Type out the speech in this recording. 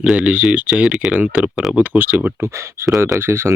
जाहीर केल्यानंतर पराभूत कुस्तीपटू सुराज राक्षे.